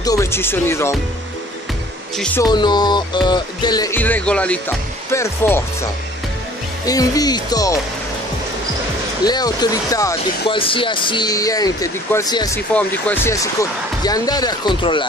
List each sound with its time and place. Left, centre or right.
0.0 s speech: centre
2.1 s speech: centre
2.4 s speech: centre
6.9 s speech: centre
9.2 s speech: centre